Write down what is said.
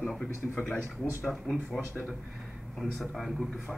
Auch wirklich den Vergleich Großstadt und Vorstädte und es hat allen gut gefallen.